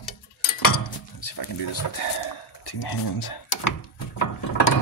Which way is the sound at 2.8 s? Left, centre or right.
Left.